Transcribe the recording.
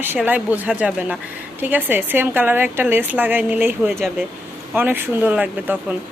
সেলাই বোঝা যাবে না, ঠিক আছে? সেম কালারের একটা লেস লাগাই নিলেই হয়ে যাবে, অনেক সুন্দর লাগবে তখন।